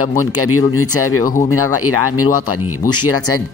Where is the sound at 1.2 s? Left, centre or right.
Left.